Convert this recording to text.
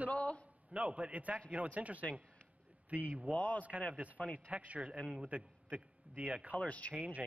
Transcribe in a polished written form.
At all? No, but it's actually, you know, it's interesting. The walls kind of have this funny texture, and with the colors changing.